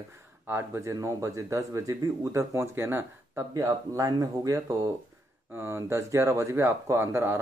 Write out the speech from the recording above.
8 बजे, 9 बजे, 10 बजे भी उधर पहुंच गए ना, तब भी आप लाइन में हो गया तो 10-11 बजे भी आपको अंदर आराम।